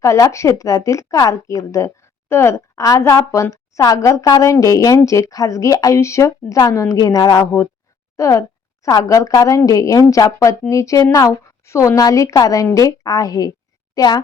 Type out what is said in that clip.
कलाक्षेत्रातील कारकीर्द. तर आज आपण सागर कारंडे यांचे खाजगी आयुष्य जाणून घेणार आहोत. तर सागर कारंडे यांच्या पत्नीचे नाव सोनाली कारंडे आहे. त्या.